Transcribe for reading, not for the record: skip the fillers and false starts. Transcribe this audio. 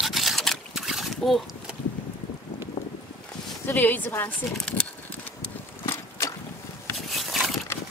哦，这里有一只螃蟹。